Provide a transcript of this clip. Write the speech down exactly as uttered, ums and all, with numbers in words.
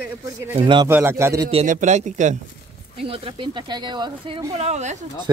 No, pero la Catri tiene práctica. En otras pintas que hay que voy a conseguir un volado de eso.